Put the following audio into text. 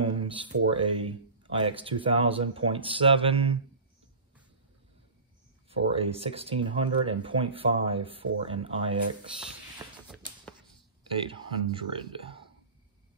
Ohms for a IX2000, 0.7 for a 1600, and 0.5 for an IX800.